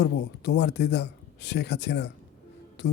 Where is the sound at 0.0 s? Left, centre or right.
Left.